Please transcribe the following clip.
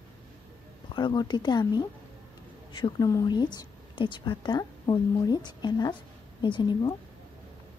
পরবর্তীতে আমি শুকনো মরিচ, তেজপাতা, গোলমরিচ, এলাচ ভেজে নিব।